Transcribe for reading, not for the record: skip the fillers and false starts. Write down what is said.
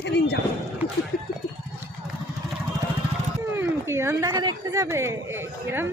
সেদিন যাবো। কিরণদাকে দেখতে যাবে। কিরণ।